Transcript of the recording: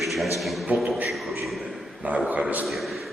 Chrześcijańskim po to przychodzimy na Eucharystię.